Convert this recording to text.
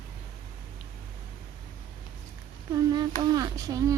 Karena aku nggak.